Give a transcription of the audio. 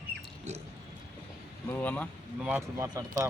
నువ్వన్నా రెండు మాటలు మాట్లాడతా.